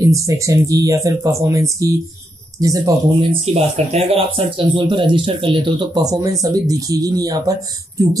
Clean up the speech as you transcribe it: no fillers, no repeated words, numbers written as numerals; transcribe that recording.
Inspection की या फिर परफॉर्मेंस की। जैसे परफॉर्मेंस की बात करते हैं, अगर आप सर्च कंसोल पर रजिस्टर कर लेते हो तो परफॉर्मेंस अभी दिखेगी नहीं यहाँ पर, क्योंकि।